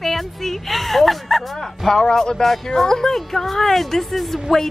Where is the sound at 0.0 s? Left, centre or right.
Centre.